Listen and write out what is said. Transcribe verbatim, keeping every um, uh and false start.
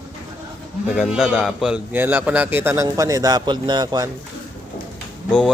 Maganda, dappled. Ngayon lang ako nakita ng kwan eh, dappled na kwan. Buwa.